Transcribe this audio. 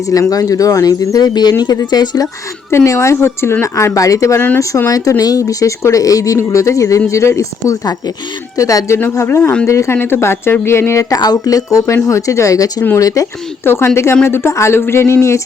নিয়েছিলাম, কারণ জুডো অনেক দিন ধরে বিরিয়ানি খেতে চাইছিল, তো নেওয়াই হচ্ছিল না। আর বাড়িতে বানানোর সময় তো নেই, বিশেষ করে এই দিনগুলোতে যেদিন জুডোর স্কুল থাকে। তো তার জন্য ভাবলাম আমাদের এখানে তো বাচ্চার বিরিয়ানির একটা আউটলেট ওপেন হয়েছে জয়গাছির মোড়েতে, তো ওখান থেকে আমরা দুটো আলু বিরিয়ানি নিয়েছি।